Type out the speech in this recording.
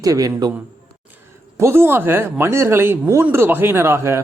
வேண்டும். பொதுவாக மனிதர்களை மூன்று வகையினராக